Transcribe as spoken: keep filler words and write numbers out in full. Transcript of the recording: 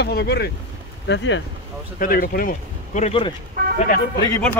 Foto, corre. Gracias. Espérate que nos ponemos. Corre, corre. Ricky, porfa.